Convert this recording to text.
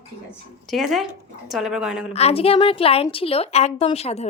ঠিক আছে। ঠিক আছে, চল এবার গয়নাগুলো। আজকে আমার ক্লায়েন্ট ছিল একদম সাধারণ।